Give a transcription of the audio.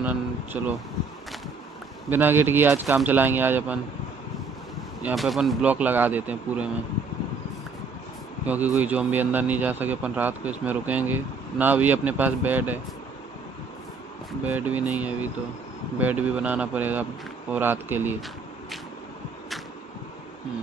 चलो बिना गेट की आज काम चलाएंगे। आज अपन यहाँ पे अपन ब्लॉक लगा देते हैं पूरे में, क्योंकि कोई ज़ॉम्बी अंदर नहीं जा सके। अपन रात को इसमें रुकेंगे ना। अभी अपने पास बेड है, बेड भी नहीं है अभी, तो बेड भी बनाना पड़ेगा वो रात के लिए।